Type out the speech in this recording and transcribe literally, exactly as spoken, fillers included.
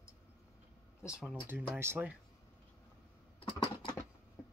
This one will do nicely.